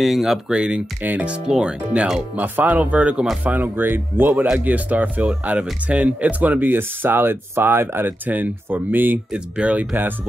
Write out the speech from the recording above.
Upgrading, and exploring. Now, my final verdict or my final grade, what would I give Starfield out of a 10? It's going to be a solid 5 out of 10 for me. It's barely passable.